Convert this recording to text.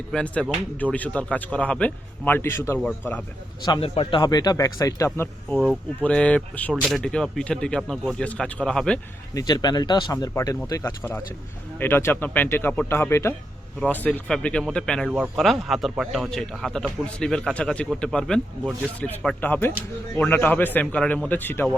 Sequence এবং জড়ি সুতার কাজ করা হবে, মাল্টি সুতার ওয়ার্ক করা হবে। সামনের পার্টটা হবে এটা, ব্যাক সাইডটা আপনার উপরে শোল্ডারের দিকে বা পিঠের দিকে আপনার গর্জিয়াস কাজ করা হবে। নিচের প্যানেলটা সামনের পার্টের মতোই কাজ করা আছে। এটা হচ্ছে আপনার প্যান্টের কাপড়টা হবে এটা র সিল্ক ফ্যাব্রিকের মধ্যে প্যানেল ওয়ার্ক করা। হাতার পার্টটা হচ্ছে এটা, হাতাটা ফুল স্লিভের কাছাকাছি করতে পারবেন, গর্জিয়াস স্লিভস পার্টটা হবে। ওড়নাটা হবে সেম কালারের মধ্যে ছিটা।